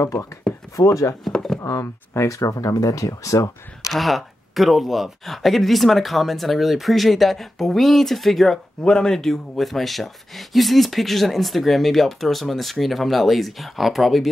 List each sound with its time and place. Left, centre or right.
0.0 s speech: left
3.9 s speech: centre
8.8 s speech: centre